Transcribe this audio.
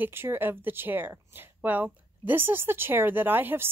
Picture of the chair. Well, this is the chair that I have